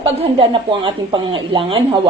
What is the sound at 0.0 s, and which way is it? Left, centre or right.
Speech, right.